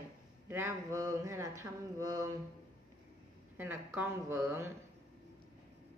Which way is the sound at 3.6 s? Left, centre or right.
Centre.